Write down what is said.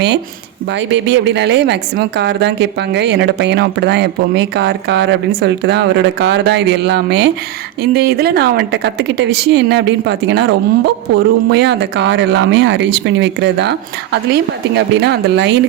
Boy baby அப்படின்னாலே maximum car தான் கேட்பாங்க. என்னோடய பையனும் அப்படி தான், எப்போவுமே கார் கார் அப்படின்னு சொல்லிட்டு தான் அவரோட கார் தான் இது எல்லாமே. இந்த இதில் நான் அவன்கிட்ட கற்றுக்கிட்ட விஷயம் என்ன அப்படின்னு பார்த்தீங்கன்னா, ரொம்ப பொறுமையாக அந்த கார் எல்லாமே அரேஞ்ச் பண்ணி வைக்கிறது தான். அதுலேயும் பார்த்தீங்க அப்படின்னா அந்த லைனுக்கு.